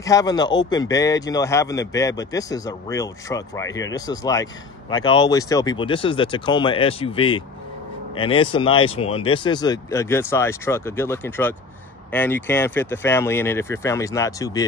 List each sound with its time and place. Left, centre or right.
0.0 s speech: centre